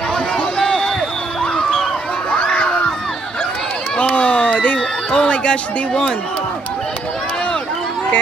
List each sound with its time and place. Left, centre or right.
0.6 s a sound: centre
2.3 s crowd: left
4.0 s run: left
4.7 s speech: left